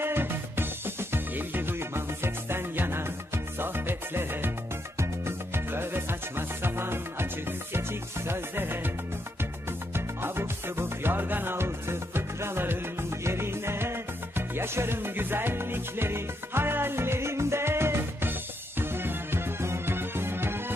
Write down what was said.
İlgi duymam seksten yana sohbetlere, tövbe saçma sapan açık seçik sözlere, abuk subuk yorgan altı fıkraların yerine, yaşarım güzellikleri hayallerimde.